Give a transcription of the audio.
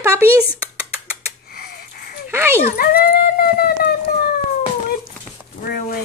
Puppies. Hi. No, no, no, no, no, no, no. It's ruined.